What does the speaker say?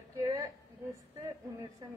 Cualquiera guste unirse a.